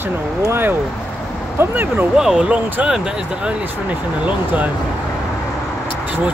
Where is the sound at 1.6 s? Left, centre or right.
Right.